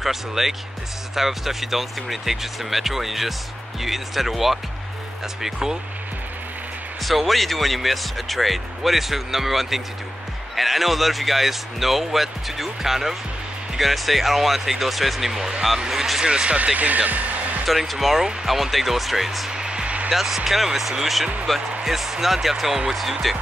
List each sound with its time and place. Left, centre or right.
0.0 s speech: centre
7.0 s speech: centre
15.9 s a sound: centre
16.3 s speech: right
17.6 s speech: centre
19.5 s music: right
20.1 s speech: centre